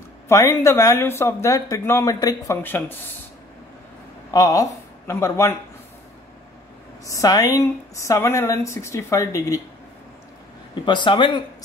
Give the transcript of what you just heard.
Find the values of the trigonometric functions of number 1 sin 765 degree. இப்போ 7.